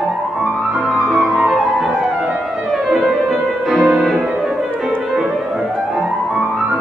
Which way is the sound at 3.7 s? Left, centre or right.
Centre.